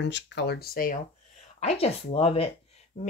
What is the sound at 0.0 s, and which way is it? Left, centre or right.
Speech, left.